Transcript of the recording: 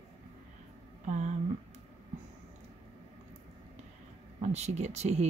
Once you get to here,